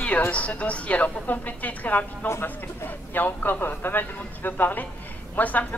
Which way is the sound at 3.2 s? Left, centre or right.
Left.